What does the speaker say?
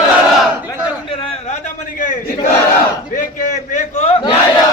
ಲಂಚಗುಂಡಿ ರಾಧಮ್ಮನಿಗೆ ಬೇಕೇ ಬೇಕು.